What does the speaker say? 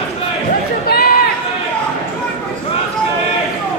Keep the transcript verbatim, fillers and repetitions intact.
Get your back!